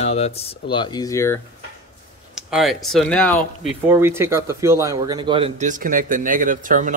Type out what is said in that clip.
Now that's a lot easier. All right, so now before we take out the fuel line, we're gonna go ahead and disconnect the negative terminal.